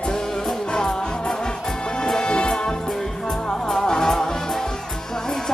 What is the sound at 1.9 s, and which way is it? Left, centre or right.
Music, centre.